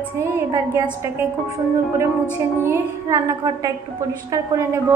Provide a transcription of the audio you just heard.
এবার গ্যাসটাকে খুব সুন্দর করে মুছে নিয়ে রান্নাঘরটা একটু পরিষ্কার করে নেব।